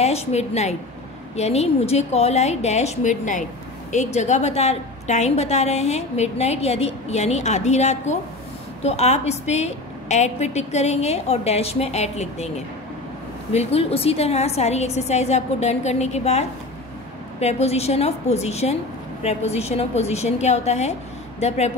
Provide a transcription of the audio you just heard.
Dash midnight, यानी मुझे call I dash midnight. एक जगह बता, टाइम बता रहे हैं, मिडनाइट यानी आधी रात को, तो आप इस पर एट पे टिक करेंगे और डैश में एट लिख देंगे। बिल्कुल उसी तरह सारी एक्सरसाइज आपको डन करने के बाद preposition of position, preposition of position क्या होता है? द